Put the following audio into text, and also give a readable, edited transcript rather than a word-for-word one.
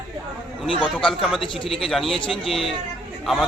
উনি গতকালকে আমাদের চিঠি লিখে জানিয়েছেন যে আমাদের।